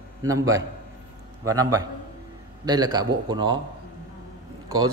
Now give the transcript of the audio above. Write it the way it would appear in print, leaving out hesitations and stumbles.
57 và 57. Đây là cả bộ của nó. Có.